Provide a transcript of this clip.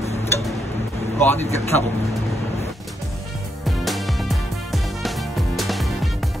Right, I need to get the cupboard.